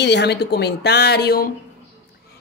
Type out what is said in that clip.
Déjame tu comentario.